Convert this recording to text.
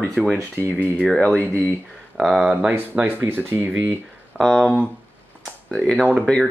32-inch TV here, LED. Nice piece of TV. You know, the bigger